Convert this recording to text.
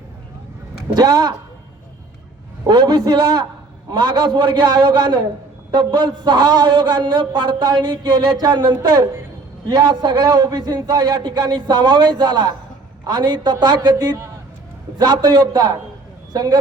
ज्या ओबीसीला मागासवर्गीय आयोगानं तब्बल 6 आयोगांना पडताळणी केल्याच्या नंतर या सगळ्या ओबीसींचा या ठिकाणी समावेश झाला आणि तथाकथित जातयोद्धा संघ.